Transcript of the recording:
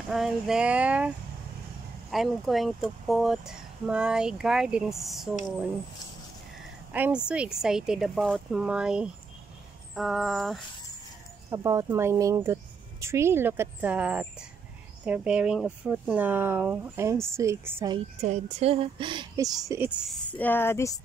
And there, I'm going to put my garden soon. I'm so excited about my mango tree. Look at that. They're bearing a fruit now. I'm so excited. It's this.